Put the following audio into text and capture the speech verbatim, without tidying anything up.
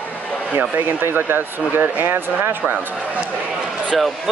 You know, bacon, things like that, some good, and some hash browns. So.